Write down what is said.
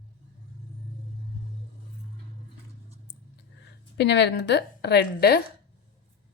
പിന്നെ വരുന്നത് റെഡ്.